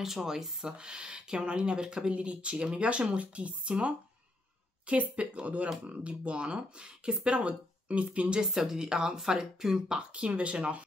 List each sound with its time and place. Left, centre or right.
0.0 s speech: centre
0.7 s speech: right
8.5 s speech: centre
9.9 s speech: right